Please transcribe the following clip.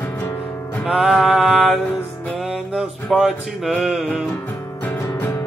Mas não pode não.